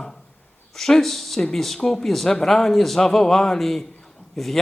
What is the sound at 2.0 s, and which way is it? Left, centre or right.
A man's voice, centre.